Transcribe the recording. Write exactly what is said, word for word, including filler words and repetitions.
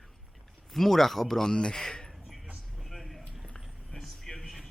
W murach obronnych.